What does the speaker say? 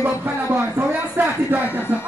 Up Calabar. So we are starting right now. So.